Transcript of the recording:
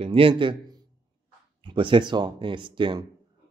Pendiente. Pues eso.